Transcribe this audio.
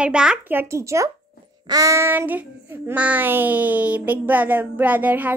Back, your teacher, and my big brother has.